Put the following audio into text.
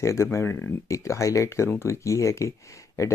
अगर मैं एक हाईलाइट करूं तो एक ये है कि।